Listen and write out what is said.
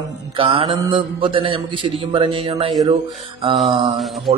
കാണുമ്പോൾ തന്നെ നമുക്ക് ശരിക്കും പറഞ്ഞു കഴിഞ്ഞാൽ ഈ ഒരു